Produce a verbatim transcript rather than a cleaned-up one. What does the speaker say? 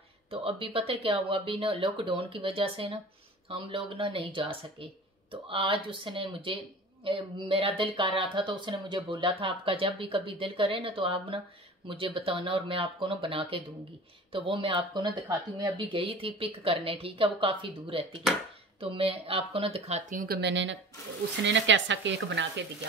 तो अभी पता है क्या हुआ, अभी ना लॉकडाउन की वजह से ना हम लोग ना नहीं जा सके। तो आज उसने मुझे, मेरा दिल कर रहा था तो उसने मुझे बोला था आपका जब भी कभी दिल करे ना तो आप ना मुझे बताना और मैं आपको ना बना के दूंगी। तो वो मैं आपको ना दिखाती हूँ। मैं अभी गई थी पिक करने, ठीक है, वो काफ़ी दूर रहती है, तो मैं आपको ना दिखाती हूँ कि मैंने ना उसने ना कैसा केक बना के दिया।